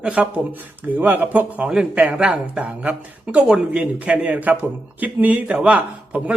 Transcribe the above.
นะครับผมหรือว่ากับพวกของเล่นแปลงร่างต่างๆครับ มันก็วนเวียนอยู่แค่นี้นะครับผมคลิปนี้แต่ว่าผมก็